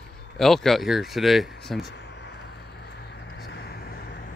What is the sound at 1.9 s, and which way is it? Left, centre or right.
Vehicle, left.